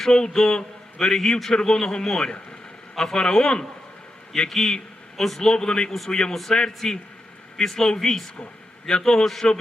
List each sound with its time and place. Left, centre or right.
0.1 s a man's voice: centre
5.4 s a man's voice: left
9.2 s a man's voice: centre